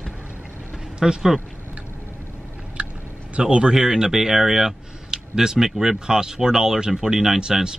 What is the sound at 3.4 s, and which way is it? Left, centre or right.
Speech, right.